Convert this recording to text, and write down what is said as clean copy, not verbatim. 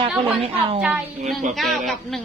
ก็เลยไม่เอา 19กับ1